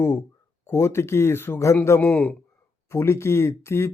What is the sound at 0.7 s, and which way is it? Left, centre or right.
Speech, left.